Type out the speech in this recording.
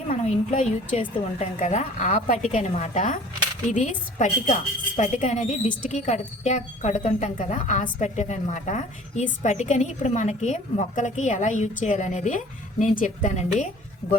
మనం ఇంట్లో యూజ్ చేస్తూ ఉంటాం కదా, ఆ పటిక అనమాట. ఇది స్ఫటిక అనేది దిష్టికి కడుతుంటాం కదా, ఆ స్ఫటిక అనమాట. ఈ స్ఫటికని ఇప్పుడు మనకి మొక్కలకి ఎలా యూజ్ చేయాలనేది నేను చెప్తానండి.